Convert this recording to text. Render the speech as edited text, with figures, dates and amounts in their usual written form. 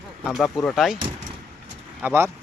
আমরা পুরোটাই আবার।